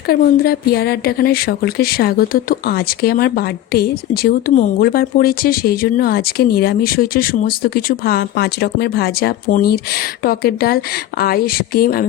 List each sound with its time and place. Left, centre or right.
0.1 s speech: left